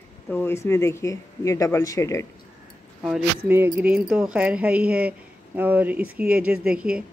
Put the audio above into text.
तो इसमें देखिए ये डबल शेडेड और इसमें ग्रीन तो खैर है ही है, और इसकी एजेस देखिए।